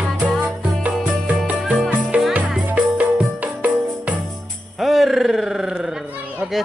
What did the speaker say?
Oke.